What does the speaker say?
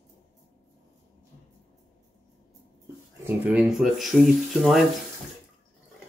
I think we're in for a treat tonight.